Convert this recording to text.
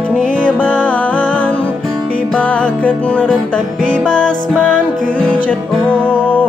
គ្នាបានពិបាកគិតរឹតតែពិបាកស្មានគឺចិត្តអូ។